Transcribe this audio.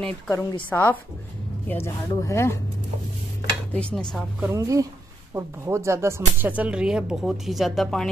करूँगी साफ, या झाड़ू है तो इसने साफ करूँगी। और बहुत ज़्यादा समस्या चल रही है, बहुत ही ज़्यादा पानी।